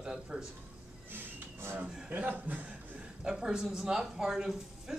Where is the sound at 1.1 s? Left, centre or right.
Right.